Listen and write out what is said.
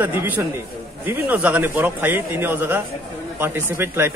Division ni bibhinno jagani borok phaiwi tini o jaga participate khlai.